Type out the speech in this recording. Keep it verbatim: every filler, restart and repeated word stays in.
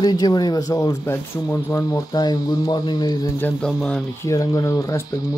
D J Bariba Souls, Bad Summons one more time. Good morning, ladies and gentlemen. Here I'm gonna do respect.